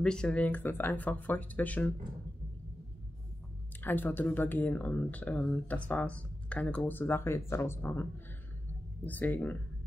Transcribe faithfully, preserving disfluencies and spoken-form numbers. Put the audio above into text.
Bisschen wenigstens einfach feucht wischen, einfach drüber gehen und ähm, das war's. Keine große Sache jetzt daraus machen. Deswegen.